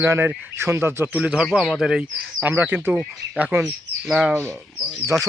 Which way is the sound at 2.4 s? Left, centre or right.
Right.